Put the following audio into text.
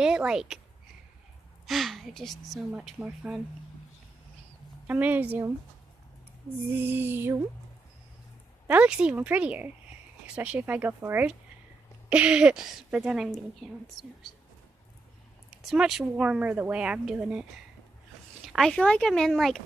It like, it's just so much more fun. I'm gonna zoom. Zoom. That looks even prettier, especially if I go forward. But then I'm getting hit on snow. So. It's much warmer the way I'm doing it. I feel like I'm in like